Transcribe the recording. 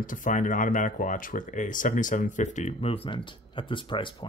To find an automatic watch with a 7750 movement at this price point.